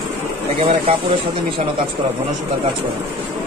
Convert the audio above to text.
একেবারে কাপড়ের সাথে মিশানো কাজ করা, ঘন সুতার কাজ করা।